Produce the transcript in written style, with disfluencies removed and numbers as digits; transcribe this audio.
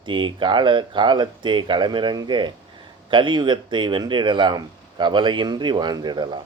காலத்தே களமிறங்க கலியுகத்தை வென்றிடலாம், கவலையின்றி வாழ்ந்திடலாம்.